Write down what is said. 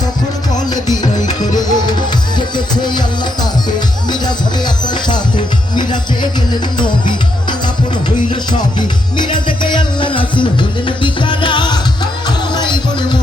তখন বলে বিনয় করে, ডেকেছে আল্লাহ তাকে, মিরাজ হবে আপনার সাথে। মিরাজে গেলেন নবী, আলাপন হইল সবই। মিরাজে আল্লাহ রাসূল হইলেন বিকারা। আল্লাহ বলে।